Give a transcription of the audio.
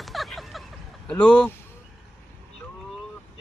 Hello.